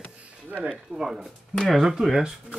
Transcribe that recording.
Zenek, uwaga. Nie, żartujesz.